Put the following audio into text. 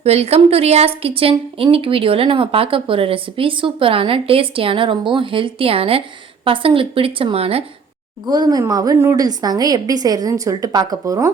Welcome to Riyas kitchen. இன்றைக்கி வீடியோவில் நம்ம பார்க்க போகிற ரெசிபி சூப்பரான, டேஸ்டியான, ரொம்பவும் ஹெல்த்தியான, பசங்களுக்கு பிடிச்சமான கோதுமை மாவு நூடுல்ஸ் தாங்க. எப்படி செய்கிறதுன்னு சொல்லிட்டு பார்க்க போகிறோம்.